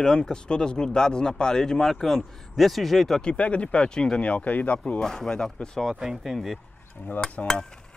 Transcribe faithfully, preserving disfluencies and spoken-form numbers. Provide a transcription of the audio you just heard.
Cerâmicas todas grudadas na parede, marcando. Desse jeito aqui, pega de pertinho, Daniel, que aí dá pro, acho que vai dar pro pessoal até entender em relação a